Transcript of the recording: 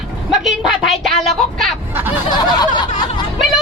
มากินผัดไทยจานแล้วก็กลับ ไม่รู้